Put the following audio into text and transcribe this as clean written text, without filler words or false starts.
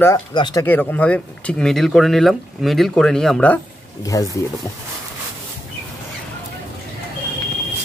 আমরা গাছটাকে এরকমভাবে ঠিক মিডিল করে নিলাম। মিডিল করে নিয়ে আমরা ঘ্যাস দিয়ে দেবো।